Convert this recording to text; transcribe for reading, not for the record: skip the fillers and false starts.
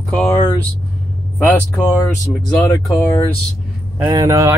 Cars, fast cars, some exotic cars, and I